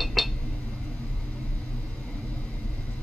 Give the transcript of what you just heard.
(no speech)